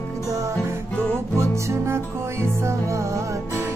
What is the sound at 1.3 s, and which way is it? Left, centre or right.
Music, right.